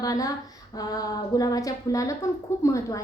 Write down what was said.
गुलाबाच्या फुलाला पण खूप महत्त्व आहे.